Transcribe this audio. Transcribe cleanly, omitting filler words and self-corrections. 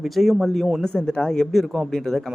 விஜயும் மல்லியும் ஒன்று சேர்ந்துட்டா எப்படி இருக்கும் அப்படின்றத.